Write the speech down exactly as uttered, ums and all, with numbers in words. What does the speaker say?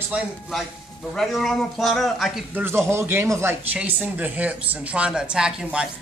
Explain, like, the regular omoplata, I could, there's the whole game of like chasing the hips and trying to attack him by